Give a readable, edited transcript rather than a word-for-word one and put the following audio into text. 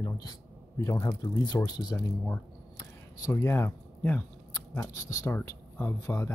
Just we don't have the resources anymore. So yeah, that's the start of.